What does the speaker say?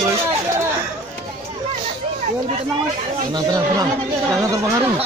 Ya, lebih tenang, Mas. Tenang, tenang, tenang. Jangan terpengaruh.